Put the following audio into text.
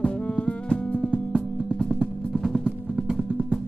(no speech)